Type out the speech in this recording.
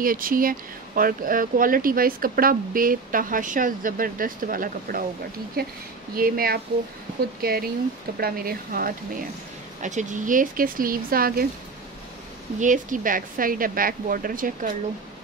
अच्छी है और क्वालिटी वाइज कपड़ा बेतहाशा ज़बरदस्त वाला कपड़ा होगा, ठीक है। ये मैं आपको खुद कह रही हूँ, कपड़ा मेरे हाथ में है। अच्छा जी, ये इसके स्लीव्स आ गए, ये इसकी बैक साइड है, back border check कर लो।